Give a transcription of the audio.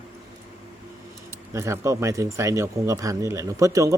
นะครับ ก็หมายถึงสายเหนียวคงกระพันนี่แหละหลวงพ่อจงก็